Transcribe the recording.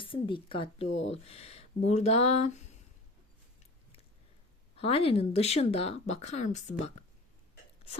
Dikkatli ol. Burada hanenin dışında bakar mısın bak.